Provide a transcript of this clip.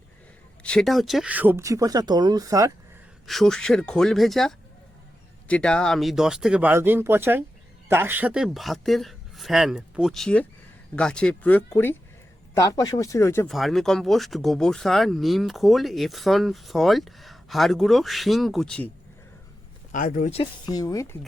সেটা হচ্ছে সবজি পচা তরল সার, সর্ষের খোল ভেজা, যেটা আমি 10 থেকে 12 দিন পচাই, তার সাথে ভাতের ফ্যান পচিয়ে গাছে প্রয়োগ করি। তার পাশাপাশি রয়েছে ভার্মি কম্পোস্ট, গোবর সার, নিম খোল, এপসম সল্ট, হাড় গুঁড়ো, শিংকুচি, আর রয়েছে সিউইড।